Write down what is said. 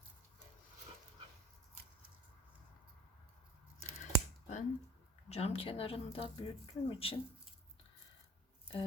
Ben cam kenarında büyüttüğüm için.